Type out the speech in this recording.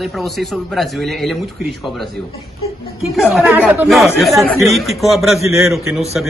Para vocês sobre o Brasil, ele é muito crítico ao Brasil. O que o senhor acha do nosso Não, eu sou Brasil? Crítico a brasileiro que não sabe.